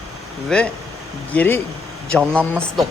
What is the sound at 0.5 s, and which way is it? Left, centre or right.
Speech, centre.